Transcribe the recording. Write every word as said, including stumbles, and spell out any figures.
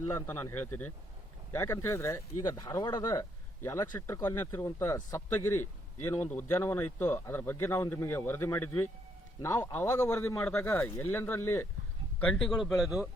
ಇಲ್ಲ ಅಂತ ನಾನು ಹೇಳ್ತೀನಿ. ಯಾಕಂತ ಹೇಳಿದ್ರೆ, ಈಗ ಧಾರವಾಡದ ಯಾಲಕ್ಶೆಟ್ಟರ್ ಕಾಲೋನಿ ಹತ್ತಿರುವಂಥ ಸಪ್ತಗಿರಿ ಏನು ಒಂದು ಉದ್ಯಾನವನ ಇತ್ತು, ಅದರ ಬಗ್ಗೆ ನಾವು ನಿಮಗೆ ವರದಿ ಮಾಡಿದ್ವಿ. ನಾವು ಆವಾಗ ವರದಿ ಮಾಡಿದಾಗ ಎಲ್ಲೆಂದರಲ್ಲಿ ಕಂಟಿಗಳು ಬೆಳೆದು.